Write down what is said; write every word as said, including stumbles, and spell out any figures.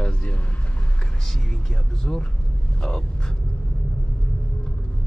Сделаем такой красивенький обзор. Оп.